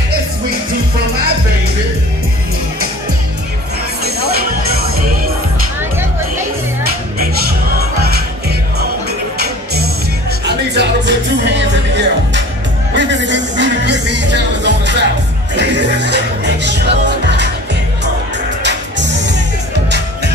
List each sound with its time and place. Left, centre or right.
8.0 s music: right
10.4 s music: right
18.6 s music: right